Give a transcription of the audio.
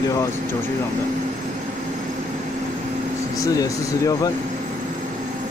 6号九曲港的14点46分。